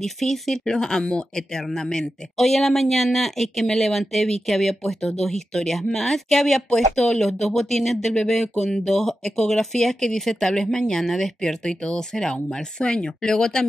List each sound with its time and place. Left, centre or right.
0.0 s speech: centre